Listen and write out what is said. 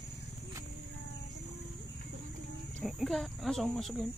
Enggak, langsung masukin.